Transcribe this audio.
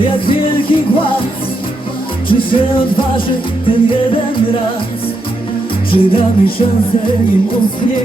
Jak wielki głaz, czy się odważy ten jeden raz? Czy da mi szansę, nim uschnie?